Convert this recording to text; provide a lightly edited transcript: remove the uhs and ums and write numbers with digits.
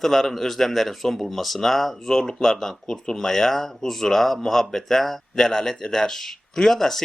Sıkıntıların, özlemlerin son bulmasına, zorluklardan kurtulmaya, huzura, muhabbete delalet eder. Rüyada